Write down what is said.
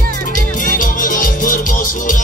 Y no me das tu hermosura.